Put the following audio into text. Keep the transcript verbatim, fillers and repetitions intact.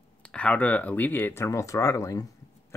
How to alleviate thermal throttling.